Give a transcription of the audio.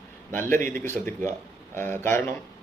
നല്ല രീതിക്ക് ശ്രദ്ധിക്കുക. കാരണം